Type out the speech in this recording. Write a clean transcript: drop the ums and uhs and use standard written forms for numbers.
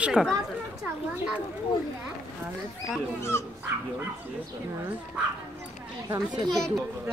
Tam se.